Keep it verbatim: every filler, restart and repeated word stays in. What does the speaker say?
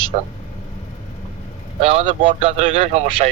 ওই আমাদের বট গাছের ওইখানে সমস্যা।